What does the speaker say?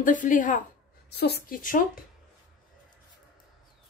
نضيف ليها صوص كيتشوب.